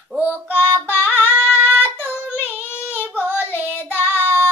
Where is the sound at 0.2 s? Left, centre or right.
Left.